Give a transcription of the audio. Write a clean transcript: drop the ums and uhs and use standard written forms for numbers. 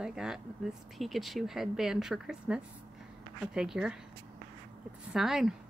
I got this Pikachu headband for Christmas. A figure. It's a sign.